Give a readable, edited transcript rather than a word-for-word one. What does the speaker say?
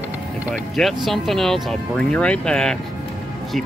If I get something else, I'll bring you right back. Keep